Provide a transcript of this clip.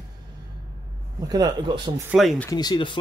Look at that, we've got some flames. Can you see the